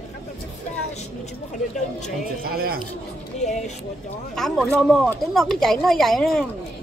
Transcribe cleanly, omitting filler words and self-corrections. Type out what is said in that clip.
Cá một nó mò, tính nó cái chạy nó vậy nè.